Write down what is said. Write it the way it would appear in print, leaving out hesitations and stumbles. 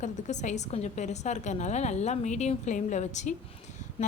பார்க்குறதுக்கு சைஸ் கொஞ்சம் பெருசாக இருக்கிறதுனால நல்லா மீடியம் ஃப்ளேமில் வச்சு.